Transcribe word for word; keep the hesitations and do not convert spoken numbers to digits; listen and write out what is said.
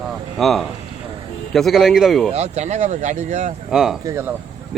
ಹಾಂ, ಕೆಲಸಕ್ಕೆಲ್ಲ ಹೆಂಗಿದಾವೆ ಇವು? ಯಾವ ಚೆನ್ನಾಗವೆ ಗಾಡಿಗೆ. ಹಾಂ. ಎಲ್ಲ.